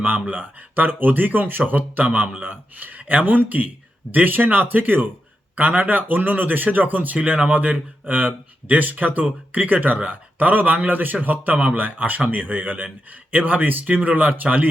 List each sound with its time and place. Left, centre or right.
0.0 s speech: right
13.8 s speech: right